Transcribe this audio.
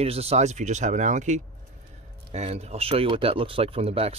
Meters the size if you just have an Allen key. And I'll show you what that looks like from the back.